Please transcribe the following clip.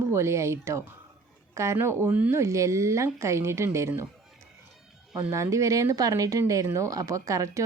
പോലെയായിട്ടോ. കാരണം ഒന്നുമില്ല, എല്ലാം കഴിഞ്ഞിട്ടുണ്ടായിരുന്നു. 1-ാം തീയതി വരെയെന്ന് പറഞ്ഞിട്ടുണ്ടായിരുന്നു. അപ്പോൾ കറക്റ്റ്.